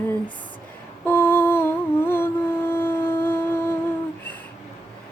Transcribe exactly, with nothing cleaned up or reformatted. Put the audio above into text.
olur.